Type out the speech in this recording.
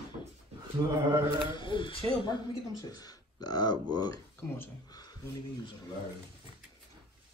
Oh, chill, bro. Let me get them shits. Nah, bro. Come on, son. Don't even use them.